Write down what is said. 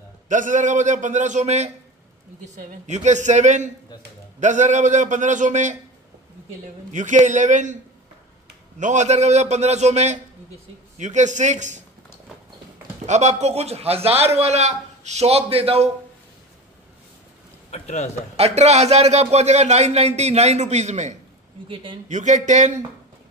10,000 का बजेगा 1500 में। UK 7। UK 7। 10,000। 10,000 का बजेगा 1500 में। UK 11। UK 11। 9,000 का बजेगा 1500 में। UK 6। UK 6। अब आपको कुछ हजार वाला शौक देता हूं। 18,000। 18,000 का आपको आ जाएगा 999 रुपीज में। UK 10। UK 10।